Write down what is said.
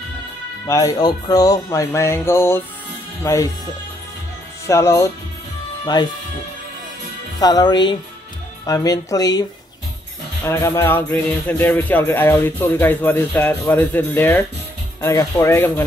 My okra, my mangoes, my shallot, my celery, my mint leaf, and I got my ingredients in there, which I already told you guys what is that, what is in there. And I got 4 eggs. I'm going